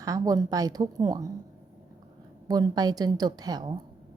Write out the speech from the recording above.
คะวนไปทุกห่วง วนไปจนจบแถว